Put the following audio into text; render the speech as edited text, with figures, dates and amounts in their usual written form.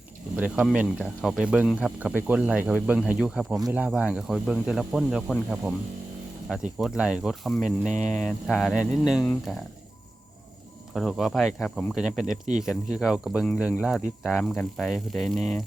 ที่บ่ได้คอมเมนต์ก็เข้าไปเบิ่งครับเข้าไปกดไลค์เข้าไปเบิ่งให้อยู่ครับผมเวลาว่างก็เข้าไปเบิ่งแต่ละคนแต่ละคนครับผม อาจสิกดไลค์กดคอมเมนต์แหน่ช้าแหน่นิดนึงก็ ขอโทษขออภัยครับผมก็ยังเป็น FC กันคือเก่าก็เบิ่งเรื่องราวติดตามกันไปผู้ใดแหน่